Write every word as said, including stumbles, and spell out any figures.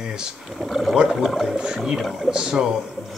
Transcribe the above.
Is what would they feed on? So.